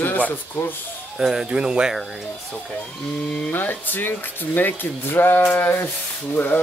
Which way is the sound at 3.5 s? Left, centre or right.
Left.